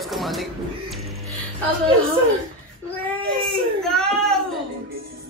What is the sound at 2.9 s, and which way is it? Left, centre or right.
Speech, centre.